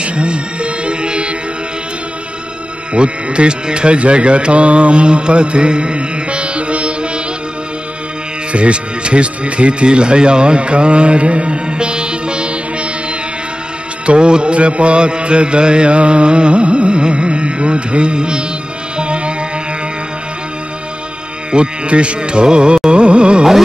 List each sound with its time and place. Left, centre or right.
0.0 s music: right
2.9 s speech: right
8.5 s music: right
14.0 s music: right
21.5 s music: right